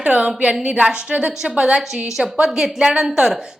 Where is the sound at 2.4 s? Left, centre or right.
Centre.